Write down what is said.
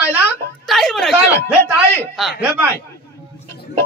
बाईला ताई म्हणायचं. हे ताई. हा. हे बाय.